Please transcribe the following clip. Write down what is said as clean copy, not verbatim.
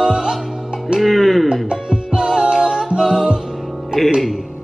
Hey.